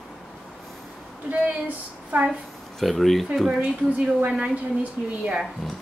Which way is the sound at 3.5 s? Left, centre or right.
Right.